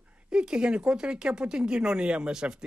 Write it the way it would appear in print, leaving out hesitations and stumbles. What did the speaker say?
ή και γενικότερα και από την κοινωνία μας αυτή.